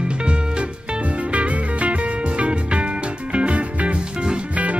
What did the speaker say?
(no speech)